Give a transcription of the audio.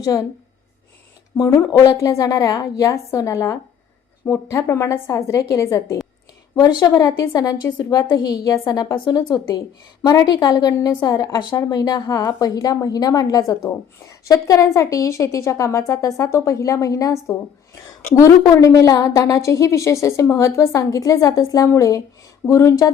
पूजन म्हणून ओळखल्या जाणाऱ्या या सणाला मोठ्या प्रमाणात साजरे केले जाते. वर्षभरातील सणांची सुरुवातही या सणापासूनच होते. मराठी कालगणनेनुसार आषाढ महिना हा पहिला महिना मानला जातो. शेतकऱ्यांसाठी शेतीच्या कामाचा तसा तो पहिला महिना असतो. गुरुपौर्णिमेला दानाचेही विशेष असे महत्त्व सांगितले जात असल्यामुळे गुरूंच्या.